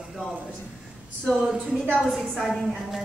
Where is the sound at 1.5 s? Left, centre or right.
Centre.